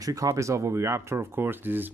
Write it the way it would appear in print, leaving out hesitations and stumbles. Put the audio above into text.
Three copies of Oviraptor, of course. This is